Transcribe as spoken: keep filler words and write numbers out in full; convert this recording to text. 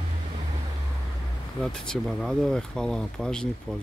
Pratit ćemo radove, hvala na pažnji, pozdrav.